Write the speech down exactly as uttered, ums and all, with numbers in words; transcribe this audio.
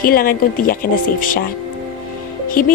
Kailangan kong tiyakin na safe siya. He may